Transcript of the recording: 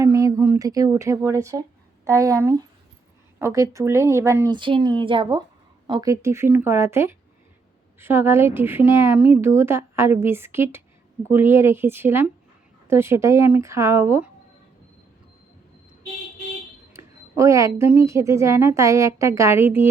মেয়ে ঘুম থেকে উঠে পড়েছে, তাই আমি ওকে তুলে এবার নিচে নিয়ে যাব ওকে টিফিন করাতে। সকালে টিফিনে আমি দুধ আর বিস্কিট গুলিয়ে রেখেছিলাম, তো সেটাই আমি খাওয়াবো। ও একদমই খেতে চায় না, তাই একটা গাড়ি দিয়ে।